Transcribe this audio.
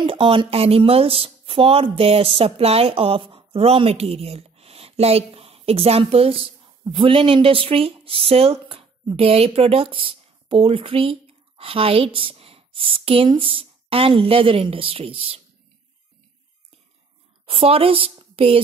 On animals for their supply of raw material. Like examples, woolen industry, silk, dairy products, poultry, hides, skins and leather industries. Forest-based